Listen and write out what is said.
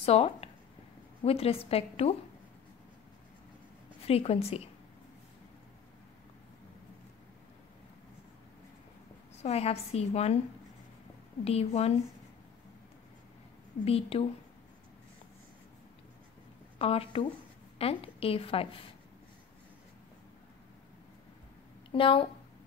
Sort with respect to frequency. So I have C1, D1, B2, R2 and A5. Now